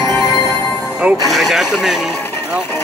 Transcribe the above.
Oh, and I got the mini. Well,